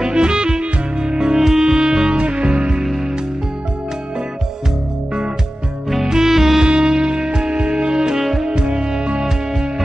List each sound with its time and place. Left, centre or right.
0.0 s music: right
6.0 s music: centre
8.2 s music: centre
8.5 s music: right